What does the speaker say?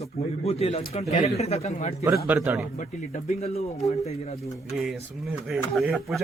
ವಿಭೂತಿ ಎಲ್ಲ ಹಚ್ಕೊಂಡು ಕ್ಯಾರೆಕ್ಟರ್ ತಕ್ಕಂಗೆ ಮಾಡ್ತೀರಾ? ಬರುತ್ತೆ ಬರುತ್ತೆ ನೋಡಿ. ಬಟ್ ಇಲ್ಲಿ ಡಬ್ಬಿಂಗ್ ಅಲ್ಲೂ ಮಾಡ್ತಾ ಇದೀರಾ ಅದು. ಏ, ಸುಮ್ಮನೆ ಪೂಜೆ.